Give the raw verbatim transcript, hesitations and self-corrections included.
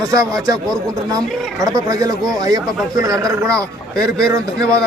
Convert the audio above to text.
మనసా వాచా కోరుకుంటున్నాం. కడప ప్రజలకు, అయ్యప్ప భక్తులకు అందరూ కూడా పేరు పేరు ధన్యవాదాలు.